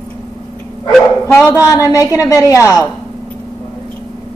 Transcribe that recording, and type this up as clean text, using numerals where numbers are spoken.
Hold on, I'm making a video.